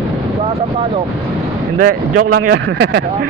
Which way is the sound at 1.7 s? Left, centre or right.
Right.